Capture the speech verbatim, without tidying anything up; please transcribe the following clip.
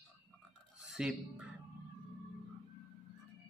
Ship.